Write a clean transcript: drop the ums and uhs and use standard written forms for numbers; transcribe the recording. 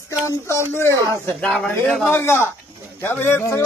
काम चालू आहे. हे बघा, हे.